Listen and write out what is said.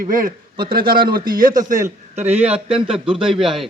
वेळ पत्रकारांवरती येत असेल तर हे अत्यंत दुर्दैवी आहे.